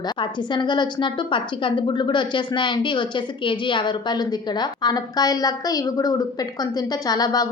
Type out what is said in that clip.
పచ్చి శనగలు వచ్చినట్టు పచ్చి కందిబుడ్లు కూడా వచ్చేసినాయండి. ఇవి వచ్చేసి కేజీ 50 రూపాయలు ఉంది ఇక్కడ. ఆనపకాయలు లెక్క ఇవి కూడా ఉడక పెట్టుకొని తింటే చాలా బాగుంటుంది.